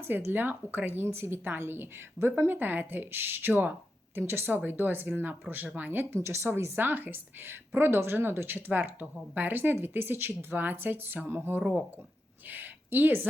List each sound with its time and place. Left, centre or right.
0.0 s speech: right
6.1 s speech: right